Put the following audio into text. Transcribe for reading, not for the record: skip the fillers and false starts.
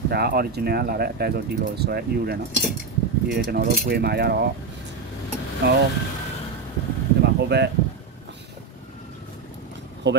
ဒါ original လာတဲ့အတိုင်းဆိုဒီလိုဆွဲယူတယ်နော်။ပြီးတော့ကျွန်တော်တို့ကွေမှာရတော့ဟောဒီမှာဟိုဘက်